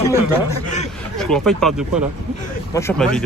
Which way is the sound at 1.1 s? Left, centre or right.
Centre.